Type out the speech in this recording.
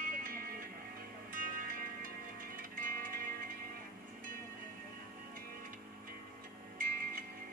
(no speech)